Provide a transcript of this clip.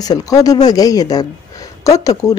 القادمة جيدا. قد تكون.